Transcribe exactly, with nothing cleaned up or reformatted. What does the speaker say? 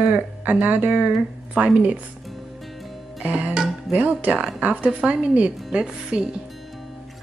Another five minutes and well done. After five minutes, let's see.